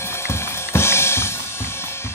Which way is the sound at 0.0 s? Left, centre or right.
Left.